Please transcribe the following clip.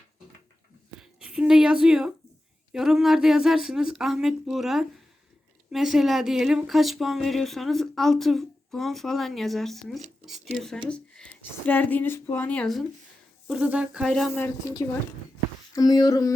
Üstünde yazıyor. Yorumlarda yazarsınız Ahmet Buğra. Mesela diyelim kaç puan veriyorsanız 6 puan falan yazarsınız istiyorsanız. Siz verdiğiniz puanı yazın. Burada da Kayra Mert'inki var. Ama yorum.